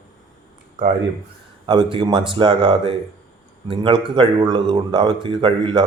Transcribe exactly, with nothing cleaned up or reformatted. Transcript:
കാര്യം ആ വ്യക്തിക്ക് മനസ്സിലാകാതെ നിങ്ങൾക്ക് കഴിവുള്ളത് കൊണ്ട് ആ വ്യക്തിക്ക് കഴിവില്ലാത്ത.